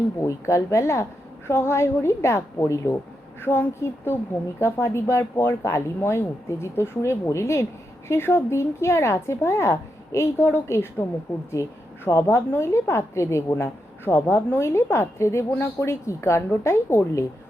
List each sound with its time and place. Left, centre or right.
0.2 s a woman's voice: left
3.4 s speech: left
11.6 s a woman's voice: left